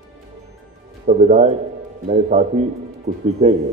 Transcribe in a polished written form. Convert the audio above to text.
सब विधायक, नए साथी कुछ सीखेंगे।